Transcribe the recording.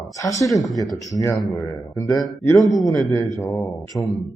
사실은 그게 더 중요한 거예요. 근데 이런 부분에 대해서 좀